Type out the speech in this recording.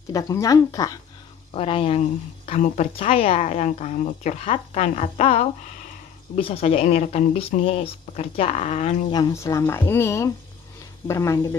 Tidak menyangka orang yang kamu percaya, yang kamu curhatkan, atau bisa saja ini rekan bisnis, pekerjaan yang selama ini bermain di